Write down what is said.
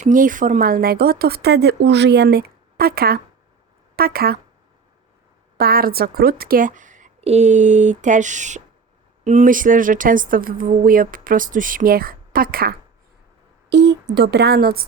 Mniej formalnego, to wtedy użyjemy пока, пока. Bardzo krótkie i też myślę, że często wywołuje po prostu śmiech. Пока. I dobranoc.